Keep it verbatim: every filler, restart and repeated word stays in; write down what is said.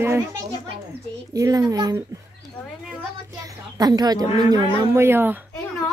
Ý là ngày tan cho cho mình nhỏ nó mới do.